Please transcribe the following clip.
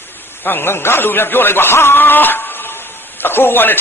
ငါလိုများပြောလိုက်ပါဟာ။ အခိုးကနဲ့။